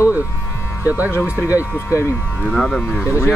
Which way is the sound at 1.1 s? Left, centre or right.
Left.